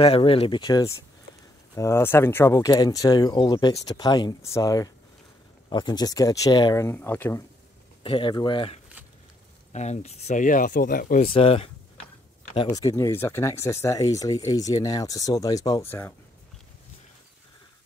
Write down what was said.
Better really, because I was having trouble getting to all the bits to paint, so I can just get a chair and I can hit everywhere. And so yeah, I thought that was good news. I can access that easier now to sort those bolts out.